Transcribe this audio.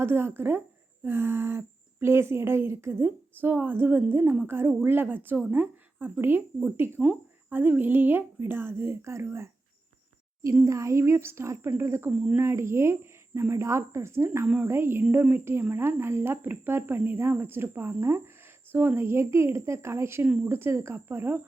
பாதுகாக்கிற பிளேஸ் இடம் இருக்குது. ஸோ அது வந்து நம்ம கரு உள்ளே வச்சோன்னே அப்படியே ஒட்டிக்கும், அது வெளியே விடாது கருவை. இந்த ஐவிஎஃப் ஸ்டார்ட் பண்ணுறதுக்கு முன்னாடியே நம்ம டாக்டர்ஸு நம்மளோட எண்டோமெட்ரியமெல்லாம் நல்லா ப்ரிப்பேர் பண்ணி தான் வச்சுருப்பாங்க. ஸோ அந்த எக்கு எடுத்த கலெக்ஷன் முடித்ததுக்கப்புறம்.